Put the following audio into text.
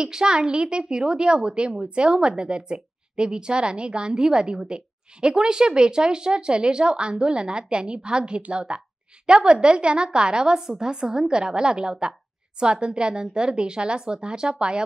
रिक्षा आणली ते फिरोदिया होते मूळचे अहमदनगरचे. ते विचाराने गांधीवादी होते. 1942च्या चलेजाव आंदोलनात त्यांनी भाग घेतला होता. त्याबद्दल त्यांना कारावास सुद्धा सहन करावा लागला होता. स्वातंत्र्यानंतर देशाला स्वतःच्या पायावर